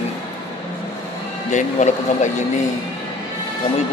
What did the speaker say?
Jain, walaupun kamu kayak gini, kamu ibu.